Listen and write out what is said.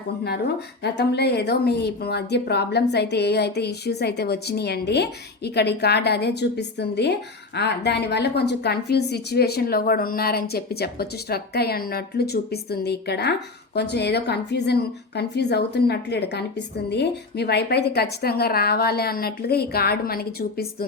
అనుకుంటున్నారు. గతంలో ఏదో మీ మధ్య ప్రాబ్లమ్స్ అయితే ఏ అయితే ఇష్యూస్ అయితే వచ్చినాయండి. ఇక్కడ ఈ కార్డ్ అదే చూపిస్తుంది. దానివల్ల కొంచెం కన్ఫ్యూజ్ సిచ్యువేషన్లో కూడా ఉన్నారని చెప్పి చెప్పొచ్చు. స్ట్రక్ అయ్యి అన్నట్లు చూపిస్తుంది. ఇక్కడ కొంచెం ఏదో కన్ఫ్యూజ్ అవుతున్నట్లు ఇక్కడ కనిపిస్తుంది. మీ వైపు అయితే ఖచ్చితంగా రావాలి అన్నట్లుగా ఈ కార్డు మనకి చూపిస్తుంది.